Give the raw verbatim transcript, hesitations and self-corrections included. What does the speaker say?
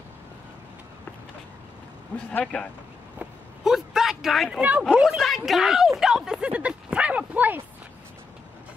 Who's that guy? Who's that guy? No! Who's that guy? No, no, this isn't the time or place!